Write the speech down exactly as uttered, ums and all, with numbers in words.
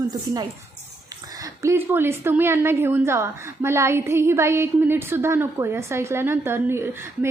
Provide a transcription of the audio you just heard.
म्हणतो की नाही, प्लीज पोलीस, तुम्ही यांना घेऊन जावा, मला इथे ही बाई एक मिनिटसुद्धा नको आहे. असं ऐकल्यानंतर नि.